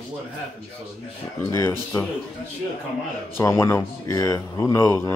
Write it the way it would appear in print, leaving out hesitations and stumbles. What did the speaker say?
What happened? So he Yeah, stuff. He should come out of it. So I want them. Yeah, who knows, man.